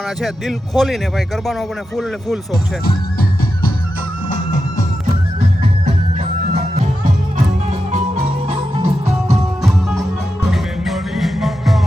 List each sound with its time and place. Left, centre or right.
0.2 s a man's voice: centre
2.8 s music: left
5.4 s music: right
8.7 s music: centre
10.5 s music: centre